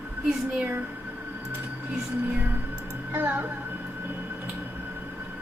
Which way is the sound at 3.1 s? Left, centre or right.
Right.